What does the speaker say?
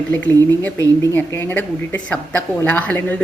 വീട്ടിൽ cleaning, painting ഒക്കെ കൂടെ കൂട്ടിയിട്ട് ശബ്ദ കോലാഹലങ്ങളുടെ.